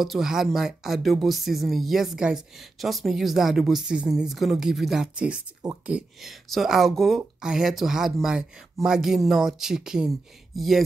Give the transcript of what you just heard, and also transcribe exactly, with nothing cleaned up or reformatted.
To add my adobo seasoning. Yes, guys, trust me, use that adobo seasoning. It's gonna give you that taste. Okay, so I'll go ahead to add my Maggi Knorr chicken. Yes.